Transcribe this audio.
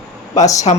Ba